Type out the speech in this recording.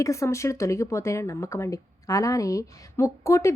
సమస్యలు తొలగిపోతాయని నమ్మకం అండి. అలానే ముక్కోటి.